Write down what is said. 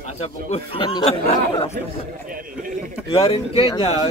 You are in Kenya.